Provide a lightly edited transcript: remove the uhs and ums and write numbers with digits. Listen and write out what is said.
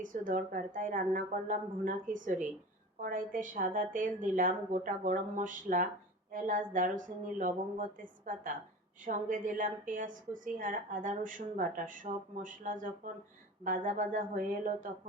কিছু দরকার, তাই রান্না করলাম ভুনা খিচুড়ি। কড়াইতে সাদা তেল দিলাম, গোটা গরম মশলা, এলাচ, দারুচিনি, লবঙ্গ, তেজপাতা, সঙ্গে দিলাম পেঁয়াজ কুচি আর আদা রসুন বাটা। সব মশলা যখন ভাজা ভাজা হয়ে এলো তখন।